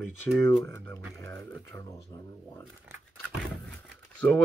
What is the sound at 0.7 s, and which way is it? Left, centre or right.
Speech, centre.